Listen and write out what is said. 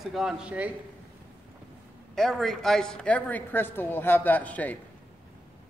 Hexagon shape. Every crystal will have that shape.